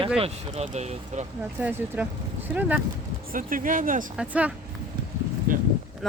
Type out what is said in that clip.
Jaką środę jutro? No co jest jutro? Środa. Co ty gadasz? A co? Nie.